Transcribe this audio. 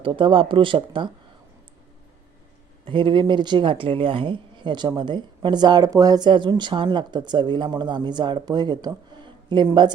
तर वापरू शकता. हिरवी मिरची घातलेली आहे याच्यामध्ये, पण जाड पोह्याचे अजून छान लागतात चवीला, म्हणून आम्ही जाड पोहे घेतो. लिंबाचा.